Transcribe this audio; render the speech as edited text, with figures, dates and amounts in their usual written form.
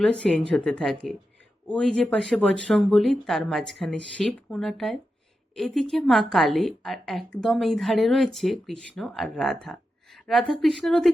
Change হতে থাকে। ওই যে পাশে বজরংবলী, তার মাঝখানে শিব কোনাটায়, এদিকে মা কালী, আর একদম এই ধারে রয়েছে কৃষ্ণ আর রাধা। রাধা কৃষ্ণেরও।